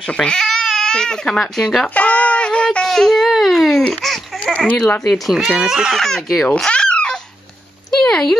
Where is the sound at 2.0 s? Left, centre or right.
Left.